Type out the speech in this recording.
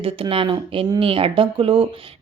దిద్దుతున్నాను. ఎన్ని అడ్డంకులు.